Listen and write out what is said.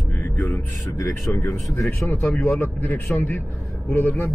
görüntüsü, direksiyon görüntüsü. Direksiyon da tam yuvarlak bir direksiyon değil. Buralarından.